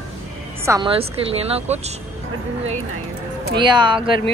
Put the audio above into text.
Summers के लिए ना कुछ। But this is very nice. या गर्मी।